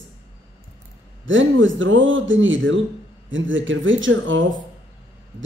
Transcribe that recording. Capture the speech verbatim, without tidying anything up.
Then withdraw the needle in the curvature of.